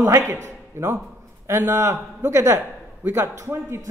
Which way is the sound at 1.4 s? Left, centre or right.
Right.